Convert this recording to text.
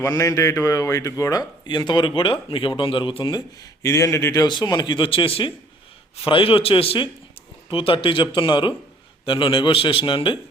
198 white కూడా ఇంతవరకు కూడా మీకు ఇవ్వడం జరుగుతుంది. ఇది అన్ని డీటెయిల్స్. మనకి ఇది వచ్చేసి ప్రైజ్ వచ్చేసి 230 చెప్తున్నారు. దాంట్లో నెగోషియేషన్ అండి.